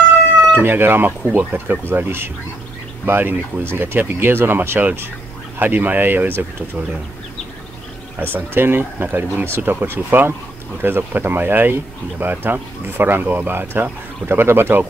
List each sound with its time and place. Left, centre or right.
0.5 s speech: right
8.2 s speech: right